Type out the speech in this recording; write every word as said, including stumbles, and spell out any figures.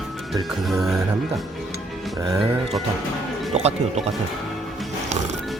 들큰합니다. 에, 좋다. 똑같아요, 똑같아요.